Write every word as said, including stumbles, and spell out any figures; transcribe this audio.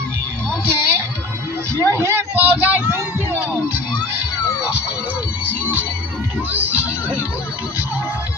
Okay. You're hip, ball guy. Thank you.